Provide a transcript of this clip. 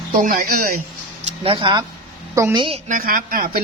ตรงไหนเอ่ย นะครับ ตรงนี้นะครับเป็น